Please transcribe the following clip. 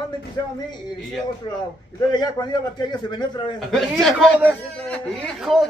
Me pisaba a mí y le a otro lado. Y luego ya cuando iba a batear ya se venía otra vez. ¡Hijo de! ¡Hijo!